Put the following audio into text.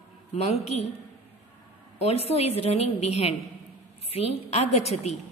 Monkey also is running behind. Singh આગચ્છતિ.